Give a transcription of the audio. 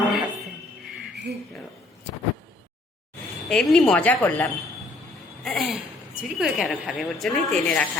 এমনি মজা করলাম, চুরি করে কেন খাবে, ওর জন্যই তো এনে রাখা।